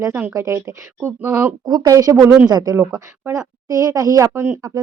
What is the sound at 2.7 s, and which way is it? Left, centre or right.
Speech, right.